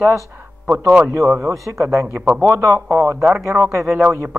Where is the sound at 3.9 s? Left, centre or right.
Right.